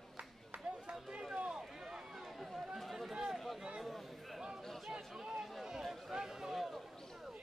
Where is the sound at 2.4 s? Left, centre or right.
Centre.